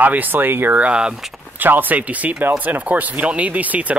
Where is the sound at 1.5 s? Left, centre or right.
Right.